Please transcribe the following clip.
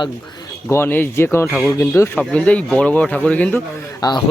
গণেশ, যে কোনো ঠাকুর কিন্তু সব কিন্তু এই বড় বড় ঠাকুর কিন্তু।